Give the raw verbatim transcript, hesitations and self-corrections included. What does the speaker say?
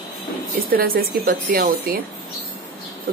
इस तरह से इसकी पत्तियां होती हैं। तो।